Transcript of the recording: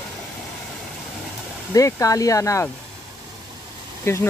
देख कालिया नाग, कृष्ण।